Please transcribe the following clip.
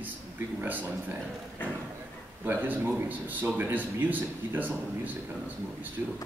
He's a big wrestling fan. But his movies are so good. His music, he does all the music on those movies too.